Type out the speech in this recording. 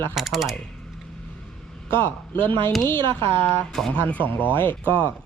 ราคาเท่าไหร่ ก็เรือนไมล์นี้ราคา 2,200 ก็